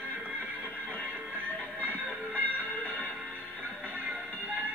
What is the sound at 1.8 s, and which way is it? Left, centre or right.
Music, right.